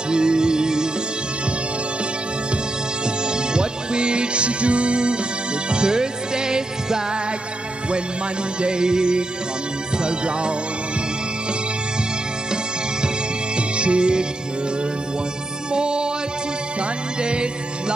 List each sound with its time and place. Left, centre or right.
0.1 s music: right
3.3 s music: right
8.5 s music: right
13.6 s music: right
15.7 s music: right
17.2 s music: right